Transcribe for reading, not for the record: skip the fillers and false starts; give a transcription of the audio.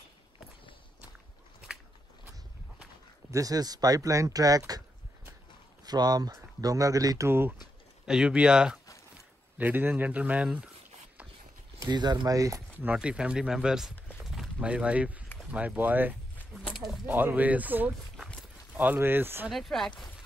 This is pipeline track from Donga Gali to Ayubia. Ladies and gentlemen, these are my naughty family members, my wife, my boy, always, always on a track.